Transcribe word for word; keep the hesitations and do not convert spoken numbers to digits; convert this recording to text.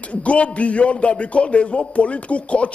Go beyond that because there is no political culture.